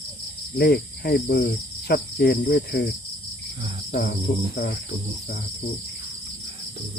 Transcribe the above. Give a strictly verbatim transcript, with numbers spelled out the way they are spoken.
เลขให้เบอร์ชัดเจนด้วยเถิด สาธุ สาธุ สาธุ ธุ